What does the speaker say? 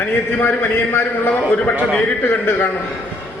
അനിയത്തിമാരും അനിയന്മാരും ഉള്ളവർ ഒരുപക്ഷെ നേരിട്ട് കണ്ട് കാണും.